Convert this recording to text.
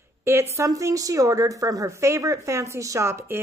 It's something she ordered from her favorite fancy shop